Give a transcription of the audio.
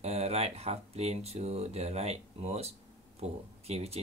right half plane to the rightmost pole. Okay, which